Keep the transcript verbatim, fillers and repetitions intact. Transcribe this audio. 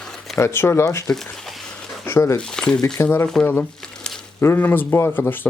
Evet, şöyle açtık. Şöyle kutuyu bir kenara koyalım. Ürünümüz bu arkadaşlar.